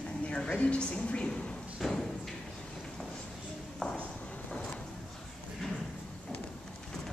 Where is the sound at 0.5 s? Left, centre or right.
Left.